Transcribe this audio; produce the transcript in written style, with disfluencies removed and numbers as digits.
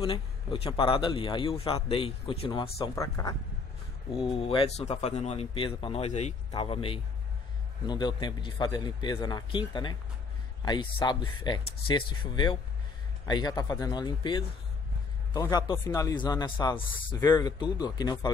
Né? Eu tinha parado ali. Aí eu já dei continuação pra cá. O Edson tá fazendo uma limpeza pra nós aí. Tava meio... Não deu tempo de fazer a limpeza na quinta, né? Aí sábado, sexta choveu. Aí já tá fazendo uma limpeza. Então já tô finalizando essas vergas tudo, que nem eu falei.